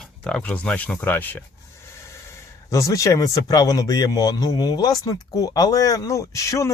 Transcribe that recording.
Так вже значно краще. Зазвичай ми це право надаємо новому власнику, але ну, що не